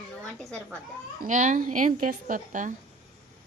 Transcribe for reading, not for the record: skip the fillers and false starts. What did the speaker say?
నువ్వంటే సరిపోద్దా? ఏం తీసుకొస్తా?